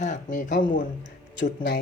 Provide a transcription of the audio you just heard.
หากมีข้อมูลจุดไหน